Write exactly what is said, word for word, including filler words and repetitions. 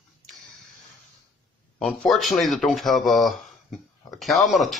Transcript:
Unfortunately, they don't have a, a cam on it.